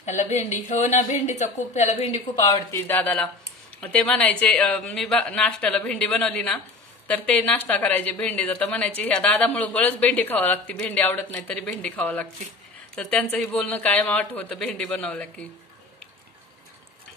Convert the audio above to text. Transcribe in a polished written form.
ह्याला भेंडी हो ना, ह्याला भेंडी खूप आवडती दादाला. ते म्हणायचे, मी नाश्त्याला भेंडी बनवली ना तर ते नाश्ता करायचे भेंडीचा, तर म्हणायचे ह्या दादामुळे बळच भेंडी खावं लागते, भेंडी आवडत नाही तरी भेंडी खावं लागते. तर त्यांचंही बोलणं कायम आठवतं भेंडी बनवल्या की.